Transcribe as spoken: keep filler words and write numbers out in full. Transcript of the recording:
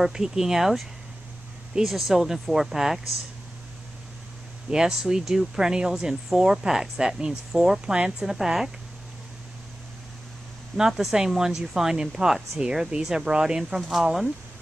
Peeking out. These are sold in four packs. Yes, we do perennials in four packs. That means four plants in a pack. Not the same ones you find in pots here. These are brought in from Holland.